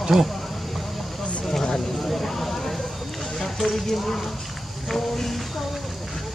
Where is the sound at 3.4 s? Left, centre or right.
Centre.